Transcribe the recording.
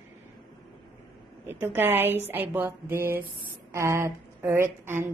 Ito guys, I bought this at Earth and